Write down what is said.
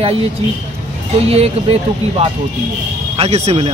आई ये चीज़, तो ये एक बेतुकी बात होती है। आज किससे मिले?